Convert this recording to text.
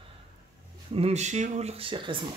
نمشيو لشي قسم.